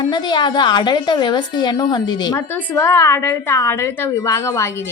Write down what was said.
ತನ್ನದೇ ಆದ ಆಡಳಿತ ವ್ಯವಸ್ಥೆಯನ್ನು ಹೊಂದಿದೆ ಮತ್ತು ಸ್ವ ಆಡಳಿತ ಆಡಳಿತ ವಿಭಾಗವಾಗಿದೆ.